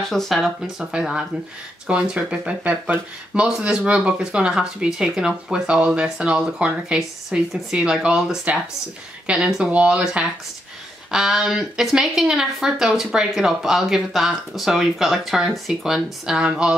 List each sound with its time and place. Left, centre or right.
0.0 s speech: centre
0.7 s speech: centre
9.3 s speech: centre
11.1 s speech: centre
16.3 s speech: centre